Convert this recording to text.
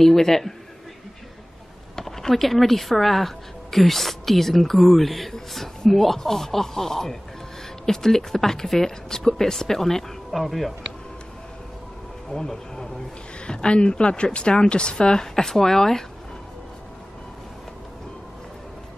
With it. We're getting ready for our ghosties and ghoulies. You have to lick the back of it, just put a bit of spit on it. Oh dear. I wondered how they... And blood drips down, just for FYI.